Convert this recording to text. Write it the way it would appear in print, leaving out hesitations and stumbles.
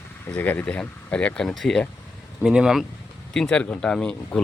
এই যে গাড়ি দেখেন, গাড়ি একখানে থুয়ে মিনিমাম 3-4 ঘন্টা আমি।